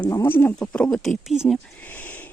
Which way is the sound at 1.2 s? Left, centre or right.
Centre.